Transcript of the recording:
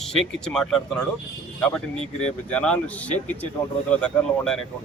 షేక్ ఇచ్చి మాట్లాడుతున్నాడు. కాబట్టి నీకు రేపు జనాలు షేక్ ఇచ్చేటువంటి రోజుల దగ్గరలో ఉండాలనేటువంటి.